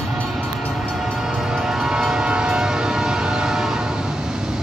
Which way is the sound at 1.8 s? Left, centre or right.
Centre.